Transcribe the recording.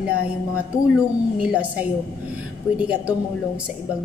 Yung mga tulong nila sa'yo. Pwede ka tumulong sa ibang.